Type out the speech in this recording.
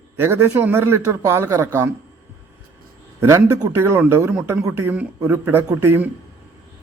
ഏകദേശം 1.5 ലിറ്റർ പാൽ കറക്കാം. രണ്ട് കുട്ടികളുണ്ട്, ഒരു മുട്ടൻകുട്ടിയും ഒരു പിടക്കുട്ടിയും.